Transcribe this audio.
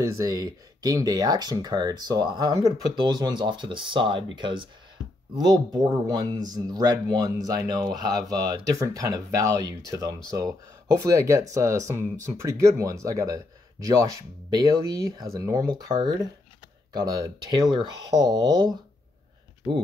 Is a game day action card. So I'm going to put those ones off to the side because little border ones and red ones I know have a different kind of value to them. So hopefully I get some pretty good ones. I got a Josh Bailey as a normal card. Got a Taylor Hall. Ooh,